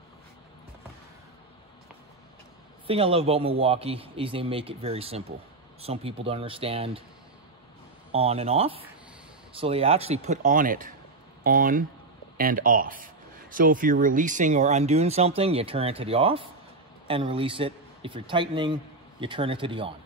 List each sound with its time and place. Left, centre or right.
2.9 s a man's voice: centre
8.1 s a man's voice: centre